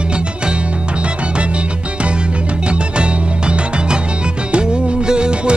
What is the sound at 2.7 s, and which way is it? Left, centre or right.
Music, right.